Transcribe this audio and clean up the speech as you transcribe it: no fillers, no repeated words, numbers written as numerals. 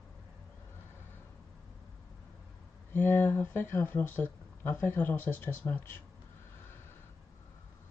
Yeah, I think I've lost it. I think I lost this chess match.